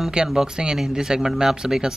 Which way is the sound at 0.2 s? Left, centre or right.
Right.